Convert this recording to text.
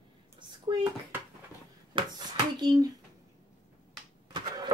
Squeak. It's squeaking.